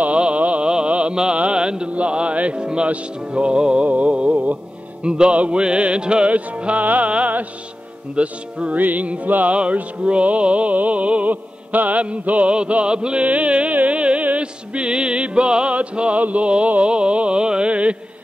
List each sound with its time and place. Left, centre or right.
0.0 s a sound: right
0.7 s music: right
3.8 s music: right
5.0 s music: right
8.7 s music: right